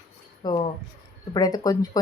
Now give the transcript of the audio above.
So ఇప్పుడైతే కొంచెం.